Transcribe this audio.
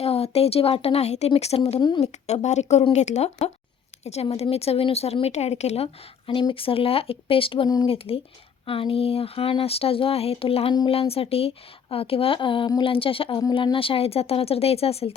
ते जे वाटण आहे ते मिक्सरमधून बारीक करून घेतलं. याच्यामध्ये मी चवीनुसार मीठ ॲड केलं आणि मिक्सरला एक पेस्ट बनवून घेतली. आणि हा नाश्ता जो आहे तो लहान मुलांसाठी किंवा मुलांना शाळेत जाताना जर द्यायचा असेल.